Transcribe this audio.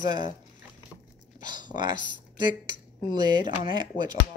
A plastic lid on it, which a lot